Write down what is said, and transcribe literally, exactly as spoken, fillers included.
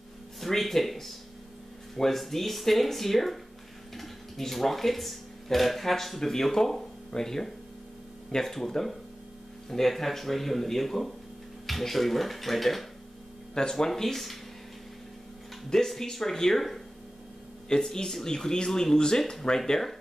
Three things. Was these things here, these rockets that attach to the vehicle right here. You have two of them, and they attach right here on the vehicle. Let me show you where, right there. That's one piece. This piece right here, it's easy, you could easily lose it right there.